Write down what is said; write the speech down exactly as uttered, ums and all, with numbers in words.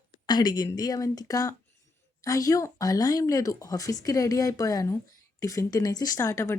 అడిగింది అవంతిక. అయ్యో అలా ఏం లేదు, ఆఫీస్కి రెడీ అయిపోయాను, టిఫిన్ తినేసి స్టార్ట్ అవ్వడం.